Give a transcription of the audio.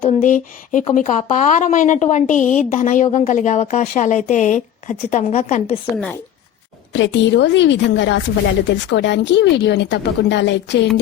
ఇక మీకు అపారమైనటువంటి ధనయోగం కలిగే అవకాశాలు అయితే ఖచ్చితంగా కనిపిస్తున్నాయి. ప్రతిరోజు ఈ విధంగా రాశి ఫలాలు తెలుసుకోవడానికి వీడియోని తప్పకుండా లైక్ చేయండి.